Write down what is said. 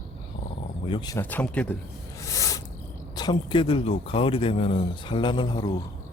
뭐 역시나 참깨들도 가을이 되면은 산란을 하러.